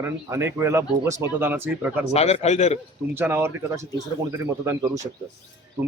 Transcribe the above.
कारण अनेक वेळेला बोगस मतदानाचेही प्रकार होत असतात. सागर खाली धर. तुमच्या नावावरती कदाचित दुसरं कोणीतरी मतदान करू शकतं.